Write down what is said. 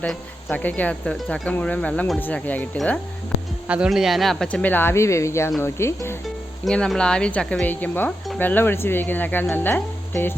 ചക്കയ്ക്കകത്ത് ചക്ക മുഴുവൻ വെള്ളം കുടിച്ച ചക്കയാണ് കിട്ടിയത്. അതുകൊണ്ട് ഞാൻ അപ്പച്ചമ്പിൽ ആവി വേവിക്കാൻ നോക്കി. ഇങ്ങനെ നമ്മൾ ആവി ചക്ക വേവിക്കുമ്പോൾ വെള്ളം ഒഴിച്ച് വേവിക്കുന്നതിനേക്കാൾ നല്ല ടേസ്റ്റ്.